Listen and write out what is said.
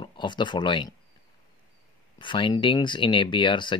Of the following findings in ABR.